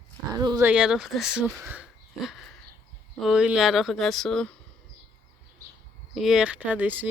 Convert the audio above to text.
আর যাই আর গাছ ওইলে আর গাছ ইয়ে একটা দিছি।